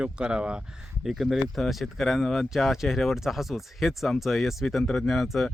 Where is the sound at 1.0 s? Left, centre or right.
Centre.